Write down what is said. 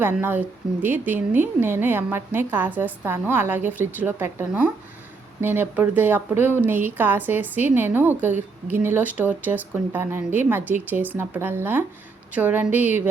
వెన్న అవుతుంది. దీన్ని నేను ఎమ్మటనే కాసేస్తాను, అలాగే ఫ్రిడ్జ్లో పెట్టను. నేను ఎప్పుడు అప్పుడు నెయ్యి కాసేసి నేను ఒక గిన్నెలో స్టోర్ చేసుకుంటానండి మజ్జిగ చేసినప్పుడల్లా. చూడండి, ఈ